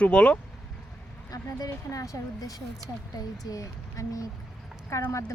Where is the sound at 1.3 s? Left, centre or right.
Left.